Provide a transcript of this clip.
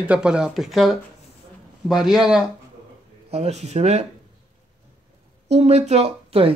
Para pescar variada, a ver si se ve, 1,30 m.